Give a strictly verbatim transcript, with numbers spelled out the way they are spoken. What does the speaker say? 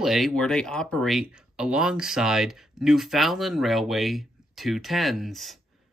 Where they operate alongside Newfoundland Railway two tens.